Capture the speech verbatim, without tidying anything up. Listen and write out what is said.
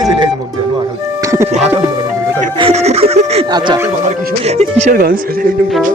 আচ্ছা, কিশোরগঞ্জ।